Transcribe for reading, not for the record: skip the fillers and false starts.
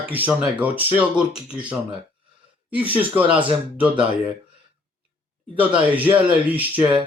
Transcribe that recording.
Kiszonego, 3 ogórki kiszone. I wszystko razem dodaję. I dodaję ziele, liście.